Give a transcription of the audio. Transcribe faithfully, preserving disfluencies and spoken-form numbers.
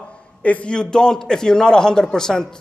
if you don't, if you're not one hundred percent.